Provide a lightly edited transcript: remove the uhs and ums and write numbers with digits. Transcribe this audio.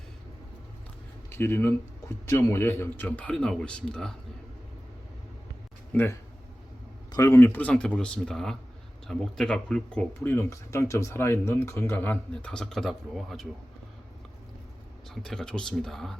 길이는 9.5에 0.8이 나오고 있습니다. 네, 벌브 및 뿌리 상태 보겠습니다. 자, 목대가 굵고 뿌리는 생장점 살아있는 건강한 다섯 가닥으로 아주 상태가 좋습니다.